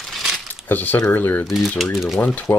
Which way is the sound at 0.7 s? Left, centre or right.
Left.